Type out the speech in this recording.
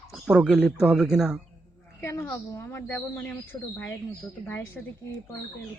পরকে লিপ্ত হবে কিনা? কেন হব? আমার দেবর মানে আমার ছোট ভাইয়ের মতো, তো ভাইয়ের সাথে কি পরকীয়া?